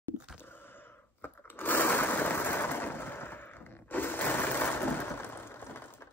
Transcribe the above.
(no speech)